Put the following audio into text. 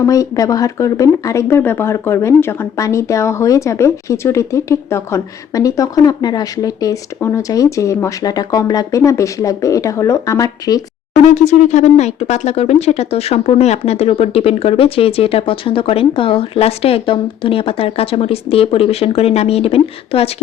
সময় ব্যবহার করবেন, আরেকবার ব্যবহার করবেন যখন পানি দেওয়া হয়ে যাবে খিচুড়িতে, ঠিক তখন, মানে তখন আপনারা আসলে টেস্ট অনুযায়ী যে মশলাটা কম লাগবে না বেশি লাগবে, এটা হলো আমার ট্রিক্স। অনেক খিচুড়ি খাবেন না একটু পাতলা করবেন, সেটা তো সম্পূর্ণই আপনাদের উপর ডিপেন্ড করবে যে যেটা পছন্দ করেন। তো লাস্টে একদম ধনিয়া পাতার কাঁচামরিচ দিয়ে পরিবেশন করে নামিয়ে নেবেন। তো আজকে।